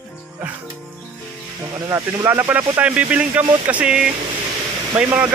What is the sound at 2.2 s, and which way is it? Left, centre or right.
Speech, right.